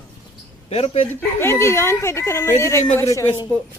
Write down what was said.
Pero pwede po. Pwede yun, pwede ka naman Pwede kayo mag-request po.